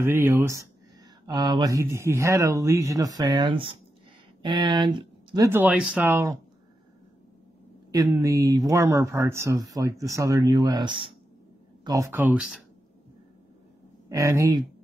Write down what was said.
Videos. But he had a legion of fans and lived a lifestyle in the warmer parts of like the southern U.S., Gulf Coast. And he